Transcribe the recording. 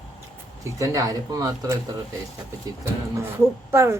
ചിക്കന്റെ അരപ്പ് മാത്രം എത്ര ടേസ്റ്റ്. അപ്പൊ ചിക്കൻ ഒന്ന് സൂപ്പർ.